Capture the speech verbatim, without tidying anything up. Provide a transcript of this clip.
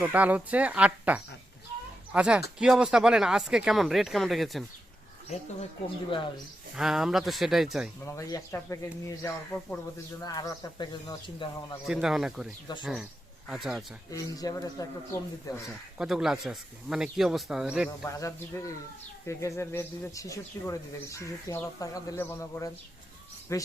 Total হচ্ছে আটটা। আচ্ছা, কি অবস্থা বলেন আজকে, কেমন রেট কেমন রেখেছেন? রেট তো ভাই কম দিবে হবে। হ্যাঁ, আমরা তো সেটাই চাই। মনে করি একটা প্যাকেজ নিয়ে যাওয়ার পর পরবর্তীর জন্য আরো একটা প্যাকেজ নেওয়ার চিন্তা ভাবনা করে। চিন্তা ভাবনা করে। দর্শক। হ্যাঁ, আচ্ছা আচ্ছা। এই হিসাবে রেটটা একটু কম দিতে হবে। আচ্ছা, কতগুলো আছে আজকে, মানে কি অবস্থা রেট? বাজার দিতে এই প্যাকেজের রেট দিতে ছেষট্টি করে দিতে, ছেষট্টি হাজার টাকা দিলে মনে করেন।